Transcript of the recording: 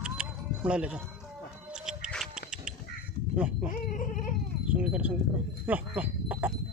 लो ले जाओ, लो लो, संगे करो, संगे करो, लो लो।